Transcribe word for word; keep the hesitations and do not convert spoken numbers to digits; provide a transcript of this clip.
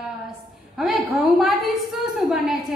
હવે ઘઉંમાંથી શું શું બને છે?